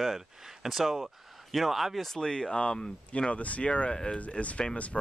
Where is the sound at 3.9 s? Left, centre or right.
Centre.